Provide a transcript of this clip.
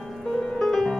(no speech)